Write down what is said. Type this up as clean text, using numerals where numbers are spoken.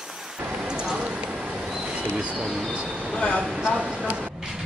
So this one's.